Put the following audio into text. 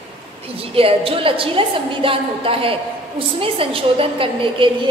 जो लचीला संविधान होता है उसमें संशोधन करने के लिए।